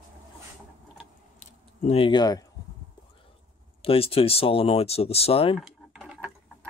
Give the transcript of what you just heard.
There you go. These two solenoids are the same.